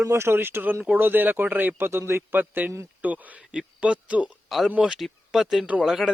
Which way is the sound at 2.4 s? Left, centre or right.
Right.